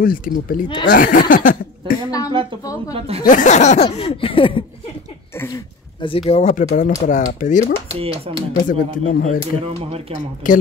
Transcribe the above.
Último pelito. Tráigame un plato, por un plato. Así que vamos a prepararnos para pedir, ¿no? Sí, eso Después continuamos a ver qué. Primero vamos a ver qué vamos a pedir.